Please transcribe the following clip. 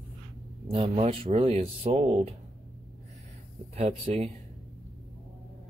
Not much really is sold. The Pepsi.